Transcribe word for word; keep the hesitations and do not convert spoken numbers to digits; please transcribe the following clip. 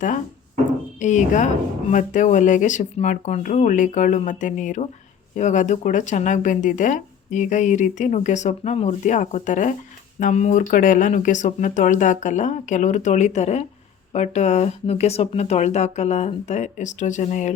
ಈಗ ಮತ್ತೆ ಒಲೆಗೆ ಶಿಫ್ಟ್ ಮಾಡಿಕೊಂಡ್ರು ಹುಳ್ಳಿಕಾಳು ಮತ್ತು ನೀರು. ಇವಾಗ ಅದು ಕೂಡ ಚೆನ್ನಾಗಿ ಬೆಂದಿದೆ. ಈಗ ಈ ರೀತಿ ನುಗ್ಗೆ ಸೊಪ್ಪನ್ನ ಮುರಿದು ಹಾಕೋತಾರೆ. ನಮ್ಮೂರ ಕಡೆ ಎಲ್ಲ ನುಗ್ಗೆ ಸೊಪ್ಪನ್ನ ತೊಳ್ದು ಹಾಕಲ್ಲ, ಕೆಲವರು ತೊಳಿತಾರೆ, ಬಟ್ ನುಗ್ಗೆ ಸೊಪ್ಪನ್ನ ತೊಳ್ದು ಹಾಕಲ್ಲ ಅಂತ ಎಷ್ಟೋ ಜನ ಹೇಳ್.